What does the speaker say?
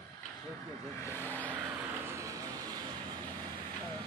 Bekle, bekle.